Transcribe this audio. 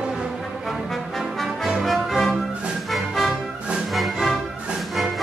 (no speech)